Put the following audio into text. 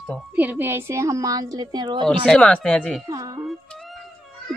तो फिर भी ऐसे हम मांज लेते हैं रोज। और इसी से मांजते हैं जी? हाँ।